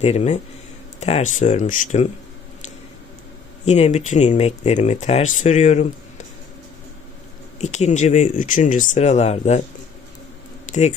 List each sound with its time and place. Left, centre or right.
0.0 s speech: left
3.7 s speech: left
7.6 s speech: left
10.7 s speech: left